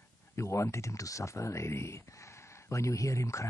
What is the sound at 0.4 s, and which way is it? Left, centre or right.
Speech, left.